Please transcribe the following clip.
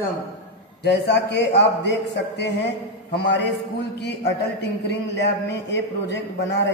जैसा कि आप देख सकते हैं, हमारे स्कूल की अटल टिंकरिंग लैब में ये प्रोजेक्ट बना रहे।